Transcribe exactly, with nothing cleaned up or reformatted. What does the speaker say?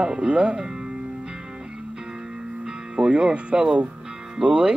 Love for your fellow believers.